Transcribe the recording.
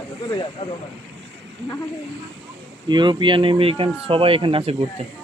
European, American সবাই এখানে আসে ঘুরতে।